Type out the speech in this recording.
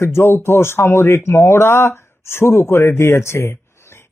যৌথ সামরিক মহড়া শুরু করে দিয়েছে।